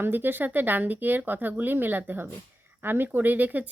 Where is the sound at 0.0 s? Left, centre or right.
Right.